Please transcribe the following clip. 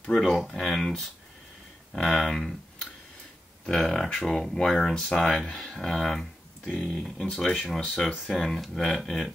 brittle, and the actual wire inside, the insulation was so thin that it